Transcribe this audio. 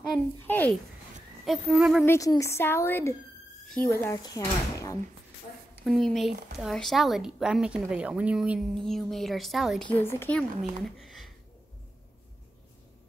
And hey, if you remember making salad, he was our cameraman. When we made our salad, I'm making a video. When you made our salad, he was the cameraman.